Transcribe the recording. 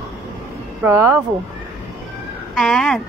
برافو. Ant.